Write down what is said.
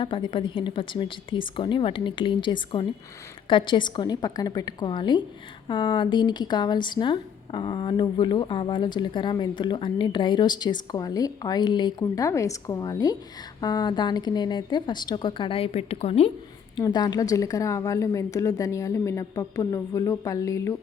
10-15 పచ్చిమిర్చి తీసుకొని వాటిని క్లీన్ చేసుకొని కట్ చేసుకొని పక్కన పెట్టుకోవాలి. దీనికి కావాల్సిన నువ్వులు, ఆవాలు, జీలకర్ర, మెంతులు అన్నీ డ్రై రోస్ట్ చేసుకోవాలి. ఆయిల్ లేకుండా వేసుకోవాలి. దానికి నేనైతే ఫస్ట్ ఒక కడాయి పెట్టుకొని దాంట్లో జీలకర్ర, ఆవాలు, మెంతులు, ధనియాలు, మినప్పప్పు, నువ్వులు, పల్లీలు.